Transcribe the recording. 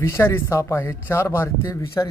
विषारी साप आहे. चार भारतीय विषारी.